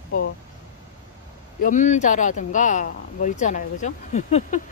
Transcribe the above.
뭐 염자라든가 뭐 있잖아요, 그죠?